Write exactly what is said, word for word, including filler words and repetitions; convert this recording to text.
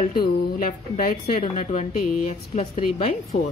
To left right side ఉన్నటువంటి x plus three by four.